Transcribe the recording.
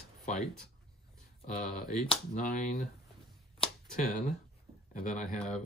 Fight. 8, 9, 10, and then I have